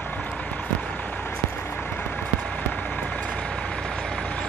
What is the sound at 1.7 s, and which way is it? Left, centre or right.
Vehicle, left.